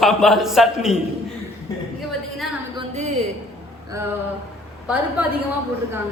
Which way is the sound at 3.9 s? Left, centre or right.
Centre.